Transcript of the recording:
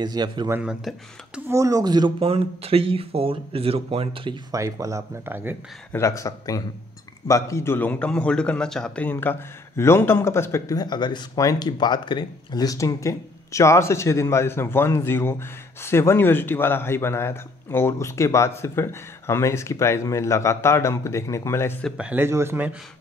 या फिर 1 मंथ है, तो वो लोग 0.34 0.35 वाला अपना टारगेट रख सकते हैं। बाकी जो लॉन्ग टर्म में होल्ड करना चाहते हैं, जिनका लॉन्ग टर्म का पर्सपेक्टिव है, अगर इस कॉइन की बात करें लिस्टिंग के 4 से 6 दिन बाद इसने 107 USDT वाला हाई बनाया था और उसके बाद से फिर हमें इसकी प्राइस में लगातार डंप देखने को मिला। इससे पहले जो इसमें